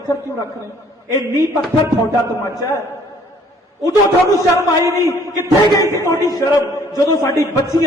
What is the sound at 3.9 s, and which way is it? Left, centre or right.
A man's voice, left.